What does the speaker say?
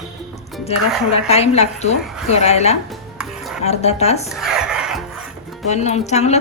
जरा थोडा टाईम लागतो करायला, अर्धा तास, पण चांगला.